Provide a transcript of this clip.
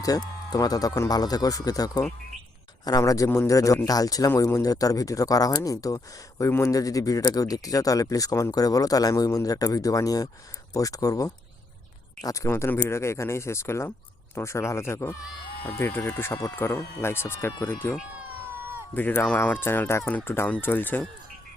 তোমরা ততক্ষণ ভালো থেকো, সুখে থাকো। আর আমরা যে মন্দিরে ঢালছিলাম ওই মন্দিরে তো আর ভিডিওটা করা হয়নি, তো ওই মন্দিরে যদি ভিডিওটা কেউ দেখতে চাও তাহলে প্লিজ কমেন্ট করে বলো, তাহলে আমি ওই মন্দিরে একটা ভিডিও বানিয়ে পোস্ট করব। আজকের মতন ভিডিওটাকে এখানেই শেষ করলাম। তোমরা সবাই ভালো থেকো, আর ভিডিওটাকে একটু সাপোর্ট করো, লাইক সাবস্ক্রাইব করে দিও। ভিডিওটা আমার চ্যানেলটা এখন একটু ডাউন চলছে।